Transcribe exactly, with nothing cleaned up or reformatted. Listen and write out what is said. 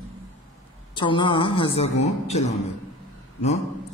ခြောက်နာ hexagon ဖြစ်လာမယ်နော်။